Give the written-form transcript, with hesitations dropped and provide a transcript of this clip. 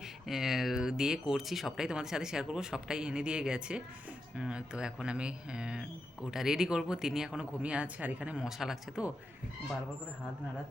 দিয়ে করছি, সবটাই তোমাদের সাথে শেয়ার করবো, সবটাই এনে দিয়ে গেছে। তো এখন আমি ওটা রেডি করব। তিনি এখনও ঘুমিয়ে আছে, আর এখানে মশা লাগছে তো বারবার করে হাত নাড়াচ্ছে।